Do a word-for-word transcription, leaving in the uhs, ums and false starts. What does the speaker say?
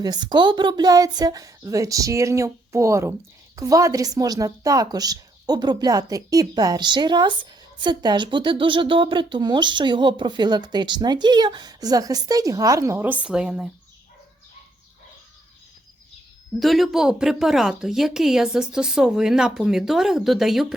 Обов'язково обробляється в вечірню пору. Квадріс можна також обробляти і перший раз. Це теж буде дуже добре, тому що його профілактична дія захистить гарно рослини. До любого препарату, який я застосовую на помідорах, додаю